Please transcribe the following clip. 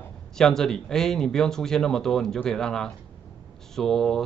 像这里，你不用出现那么多，你就可以让它缩。